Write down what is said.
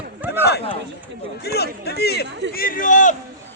Забирай! Вперед, Давид! Вперед!